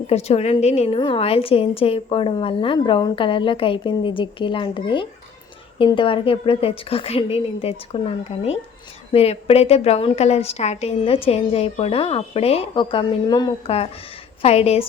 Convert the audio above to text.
ఇక్కడ చూడండి, నేను ఆయిల్ చేంజ్ చేయకపోవడం వలన బ్రౌన్ కలర్లోకి అయిపోయింది జిక్కీ లాంటిది. ఇంతవరకు ఎప్పుడూ తెచ్చుకోకండి, నేను తెచ్చుకున్నాను. కానీ మీరు ఎప్పుడైతే brown colour start అయిందో చేంజ్ అయిపోవడం, అప్పుడే ఒక మినిమం ఒక 5 డేస్.